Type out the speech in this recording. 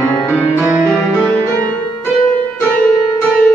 (no speech)